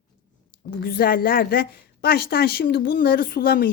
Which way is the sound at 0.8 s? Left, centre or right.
Left.